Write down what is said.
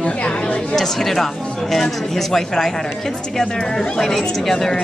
Just hit it off. And his wife and I had our kids together, play dates together.